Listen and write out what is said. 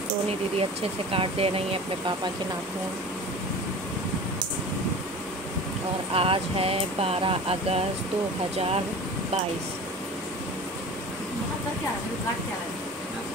सोनी दीदी अच्छे से काट दे रही हैं अपने पापा के नाखून। और आज है 12 अगस्त 2022।